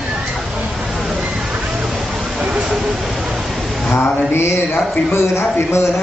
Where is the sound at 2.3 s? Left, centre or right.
Right.